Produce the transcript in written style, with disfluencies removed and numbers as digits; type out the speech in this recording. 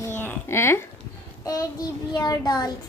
हैं? Teddy bear dolls.